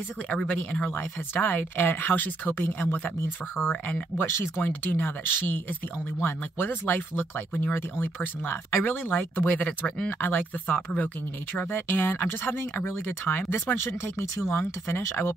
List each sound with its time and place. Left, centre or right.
0.5 s speech: left
4.2 s speech: left
12.0 s speech: left